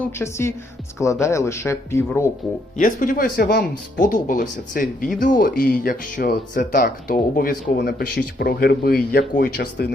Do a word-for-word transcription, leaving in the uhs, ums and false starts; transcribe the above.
У часі складає лише півроку. Я сподіваюся, вам сподобалося це відео, і якщо це так, то обов'язково напишіть про герби якої частини.